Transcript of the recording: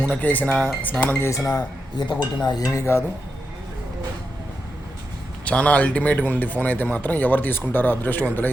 మునకేసినా, స్నానం చేసినా, ఈత కొట్టినా ఏమీ కాదు. చాలా అల్టిమేట్గా ఉంది ఫోన్ అయితే మాత్రం. ఎవరు తీసుకుంటారో అదృష్టవంతులే.